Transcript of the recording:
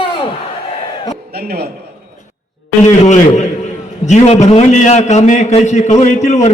धन्यवाद. डोळे जीव बनवली या कामे कैशी कळू येतील वर.